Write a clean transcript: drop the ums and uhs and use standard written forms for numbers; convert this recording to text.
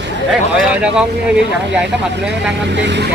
Để hội cho con ghi nhận vài tấm hình đăng lên trên.